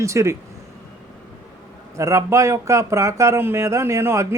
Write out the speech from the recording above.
చీల్చిరి. రబ్బా యొక్క ప్రాకారం మీద నేను అగ్ని.